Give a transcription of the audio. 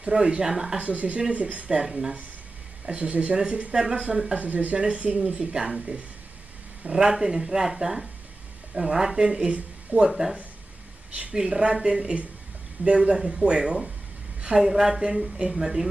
Freud llama asociaciones externas. Asociaciones externas son asociaciones significantes. Raten es rata, Raten es cuotas, Spielraten es deudas de juego, Heiraten es matrimonio.